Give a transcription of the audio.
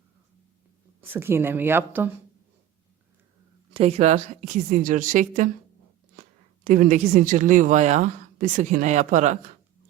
Sık iğnemi yaptım. Tekrar iki zincir çektim. Dibindeki zincirli yuvaya bir sık iğne yaparak.